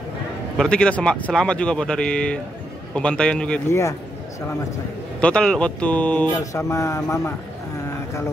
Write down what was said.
Berarti kita selamat juga, Pak, dari pembantaian juga itu? Iya, selamat saya. Total waktu tinggal sama mama. Kalau.